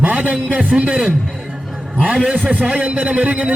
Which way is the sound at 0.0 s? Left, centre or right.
Right.